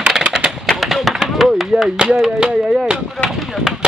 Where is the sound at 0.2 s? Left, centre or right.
Centre.